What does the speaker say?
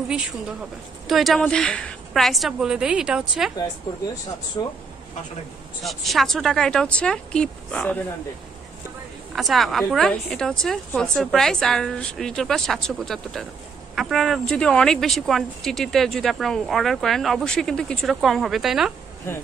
খুবই সুন্দর হবে। তো এটার মধ্যে প্রাইসটা বলে দেই, এটা হচ্ছে প্রাইস পড়বে 700 টাকা। এটা হচ্ছে কি 700। আচ্ছা আপুরা, এটা হচ্ছে হোলসেল প্রাইস আর রিটেল প্রাইস 775 টাকা। আপনারা যদি অনেক বেশি কোয়ান্টিটিতে যদি আপনারা অর্ডার করেন অবশ্যই কিন্তু কিছুটা কম হবে, তাই না? হ্যাঁ।